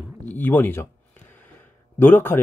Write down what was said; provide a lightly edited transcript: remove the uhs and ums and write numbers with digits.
2번이죠. 노력하래.